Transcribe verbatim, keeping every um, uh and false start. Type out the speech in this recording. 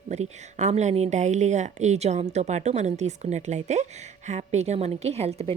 మరి ఆమ్లాని డైలీగా ఈ జామ్తో పాటు మనం తీసుకున్నట్లయితే హ్యాపీగా మనకి హెల్త్.